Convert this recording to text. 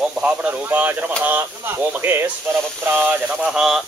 ஓம் பாவனரூபாய நமஹ. ஓம் மகேஸ்வரபுத்ராய நமஹ.